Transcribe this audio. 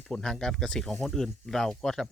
ผลทางการเกษตรของคนอื่น เราก็ทำ